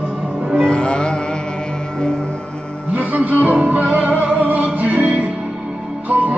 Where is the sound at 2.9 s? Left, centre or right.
Right.